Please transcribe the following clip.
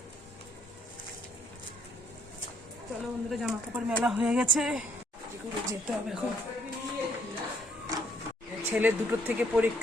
চলো বন্ধুরা, জামা কাপড় মেলা হয়ে গেছে, কি করে যেতে হবে এখন। ছেলে দুটোর থেকে পরীক্ষা।